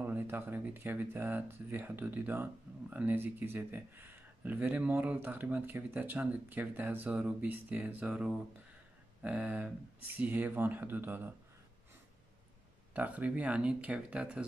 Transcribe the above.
تقریبی dikevîte vê hudûdî de nêzîkî zêde. Li verê moral تقریبا dikevîte çend؟ Dikevîte 1020، 1030 van hudûda da. تقریبی یعنی dikevîte.